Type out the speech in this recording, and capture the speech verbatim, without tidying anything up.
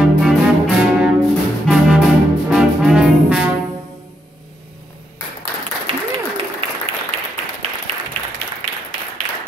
(no speech)